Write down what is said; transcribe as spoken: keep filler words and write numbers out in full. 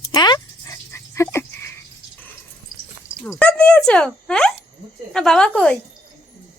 হ্যাঁ দিয়েছো? হ্যাঁ, বাবা কই?